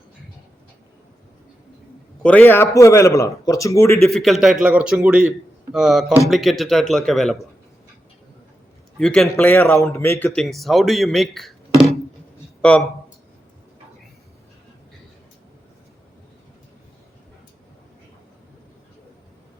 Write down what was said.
കുറേ ആപ്പും അവൈലബിൾ ആണ്. കുറച്ചും കൂടി ഡിഫിക്കൽട്ട് ആയിട്ടുള്ള, കുറച്ചും കൂടി കോംപ്ലിക്കേറ്റഡ് ആയിട്ടുള്ളതൊക്കെ അവൈലബിൾ ആണ്. You can play around, make things. How do you make? ഇപ്പം.